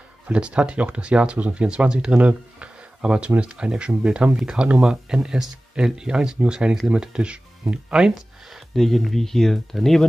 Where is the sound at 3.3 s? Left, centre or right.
Centre.